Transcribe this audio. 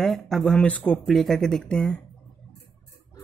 अब हम इसको प्ले करके देखते हैं।